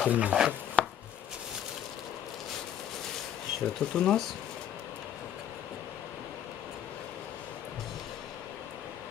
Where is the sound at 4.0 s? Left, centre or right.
Centre.